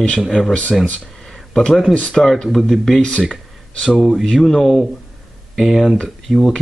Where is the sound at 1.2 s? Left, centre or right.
Centre.